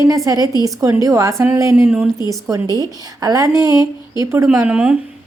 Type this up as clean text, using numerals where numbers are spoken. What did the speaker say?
అయినా సరే తీసుకోండి, వాసన లేని నూనె తీసుకోండి. అలానే ఇప్పుడు మనము